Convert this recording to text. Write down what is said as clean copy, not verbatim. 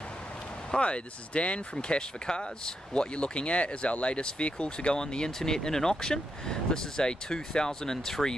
Hi, this is Dan from Cash for Cars. What you're looking at is our latest vehicle to go on the internet in an auction. This is a 2003